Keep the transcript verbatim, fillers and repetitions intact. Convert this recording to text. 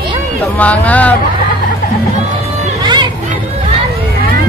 Semangat.